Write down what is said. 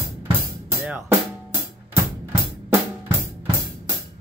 Yeah.